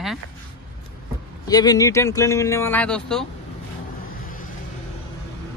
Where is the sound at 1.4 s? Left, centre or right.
Centre.